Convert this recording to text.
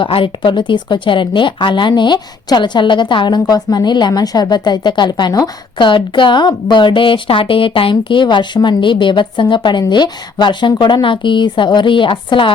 అరటిపళ్ళు తీసుకొచ్చారండి. అలానే చల్ల చల్లగా తాగడం కోసమని లెమన్ షర్బత్ అయితే కలిపాను. కర్డ్గా బర్త్డే స్టార్ట్ అయ్యే టైంకి వర్షం అండి బీభత్సంగా పడింది. వర్షం కూడా నాకు ఈసారి అస్సలు.